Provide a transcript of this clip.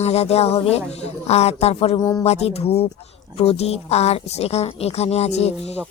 হাজা দেওয়া হবে। আর তারপরে মোমবাতি, ধূপ, প্রদীপ, আর এখানে আছে।